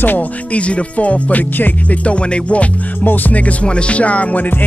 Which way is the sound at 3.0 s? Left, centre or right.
Left.